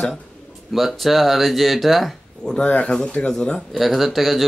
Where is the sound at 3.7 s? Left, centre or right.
Centre.